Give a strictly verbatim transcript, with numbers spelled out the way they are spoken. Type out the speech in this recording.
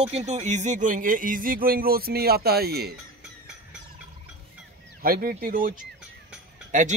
किंतु easy growing, ये easy growing रोज में ही आता है। ये हाइब्रिड टी रोज।